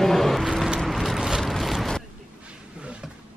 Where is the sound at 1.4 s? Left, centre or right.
Centre.